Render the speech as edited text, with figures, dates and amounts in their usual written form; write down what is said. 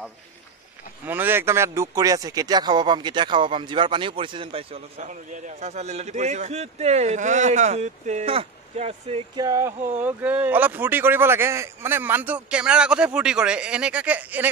মনোজে একদম ইয়াত দুখ কৰি আছে, কেতিয়া খাব পাম, কেতিয়া খাব পাম। জিভাৰ পানীও পৰিছে যেন পাইছো অলপ। চা চা চা, লেলতি পৰিছে। देखते देखते क्या से क्या हो गए। অলপ ফূৰ্তি কৰিব লাগে, মানে মানুহটো কেমেৰাৰ আগতহে ফূৰ্তি কৰে এনেকাকে।